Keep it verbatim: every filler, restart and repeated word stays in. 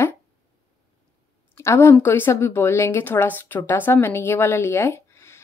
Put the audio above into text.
अब हम कोई सा भी बोल लेंगे, थोड़ा सा छोटा सा, मैंने ये वाला लिया है।